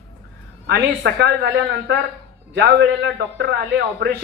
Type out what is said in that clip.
आणि सकाळ झाल्यानंतर ज्या वेळेला डॉक्टर आले, ऑपरेशन.